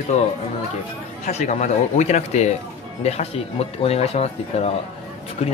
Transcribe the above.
と、なんだっけ、箸がまだ置いてなくて、で、箸持ってお願いしますって言ったら、作り。